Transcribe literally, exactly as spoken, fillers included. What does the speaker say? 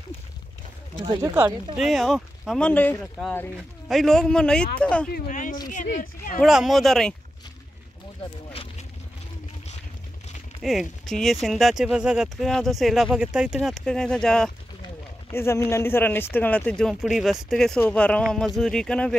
सजे काडे आओ हमन रे आई लोग मन नहीं था थोड़ा मोदर ए चिये सिंदा चे बजा गत का तो सेला बगता इतना गत का जा ये जमीन नंदी सरा निश्त गला ते झोपड़ी बसते के सो बारा मजदूरी कना।